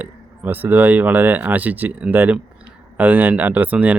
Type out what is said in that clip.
വസീദ് ഭായി വളരെ ആശിച്ച് എന്തായാലും അത് ഞാൻ അഡ്രസ്സൊന്ന് ഞാൻ.